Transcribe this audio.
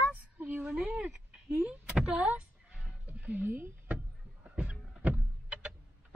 Oké.